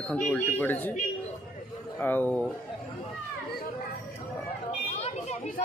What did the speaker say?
ଦେଖନ୍ତୁ, ଓଲଟି ପଡ଼ିଛି ଆଉ।